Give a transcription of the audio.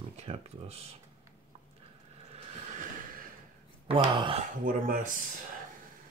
Let me cap this. Wow, what a mess.